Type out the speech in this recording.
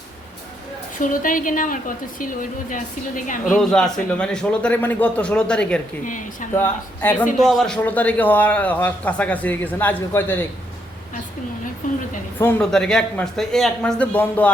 16 তারিখে না আমার কথা ছিল, ওই রোজা ছিল দেখে আমি রোজা ছিল, মানে 16 তারিখ, মানে গত 16 তারিখ আর কি। হ্যাঁ, তো এখন তো আবার 16 তারিখে হওয়ার কাছাকাছি হয়ে গেছে না? আজকে কয় তারিখ? আজকে মনে হয় 15 তারিখ। 15 তারিখ, এক মাস। তো এই এক মাস দিয়ে বন্ধ।